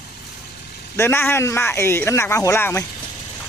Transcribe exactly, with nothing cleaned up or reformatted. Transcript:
เดินหน้าให้มันมาเอน้ำหนักมาหัวล่างไหม